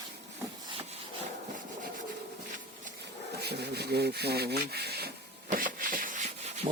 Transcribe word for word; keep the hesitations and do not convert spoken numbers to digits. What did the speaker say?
Görürsün.